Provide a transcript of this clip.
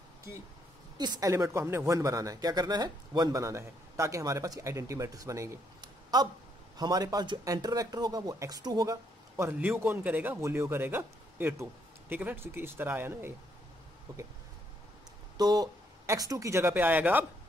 कि इस एलिमेंट को हमने 1 बनाना है। क्या करना है, 1 बनाना है, ताकि हमारे पास ये आइडेंटिटी मैट्रिक्स बनेगी। अब हमारे पास जो एंटर वेक्टर होगा वो x2 होगा और लीव कौन करेगा, वो लीव करेगा a2। ठीक है फ्रेंड्स, क्योंकि इस तरह आया ना ये, ओके। तो x2 की जगह पे आएगा अब।